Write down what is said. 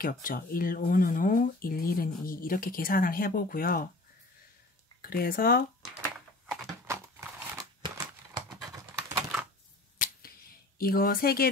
없죠. 1, 5는 5, 1, 1은 2 이렇게 계산을 해보고요. 그래서 이거 세 개.